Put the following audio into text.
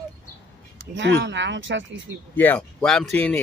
Hell no, I don't trust these people. Yeah, what happened to your knee?